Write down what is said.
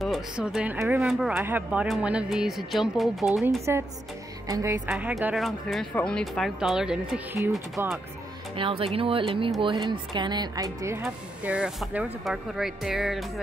So then I remember I had bought in one of these jumbo bowling sets, and guys, I had got it on clearance for only $5, and it's a huge box. And I was like, you know what, let me go ahead and scan it. I did have there was a barcode right there. Let me see if